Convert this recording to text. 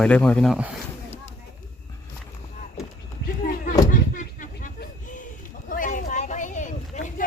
เลยพ่อแม่พี่น้อง